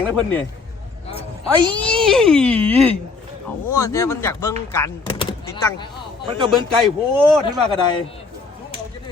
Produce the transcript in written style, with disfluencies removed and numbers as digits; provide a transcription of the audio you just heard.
นะเพิ่นเนี่ย ไอ้ เอาเนี่ยมันอยากเบิ่งกันติดตั้ง มันก็เบิ่งไกลโพดที่มากระได